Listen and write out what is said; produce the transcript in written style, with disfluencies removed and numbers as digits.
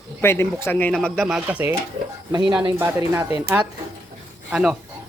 Pwedeng buksan ngayon na magdamag kasi mahina na yung battery natin at ano,